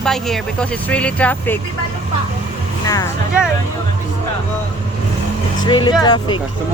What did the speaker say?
Buy here because it's really traffic. Nah. It's really traffic.